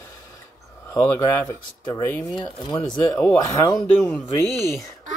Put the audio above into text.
Holographic Staravia. And what is it? Oh, a Houndoom V.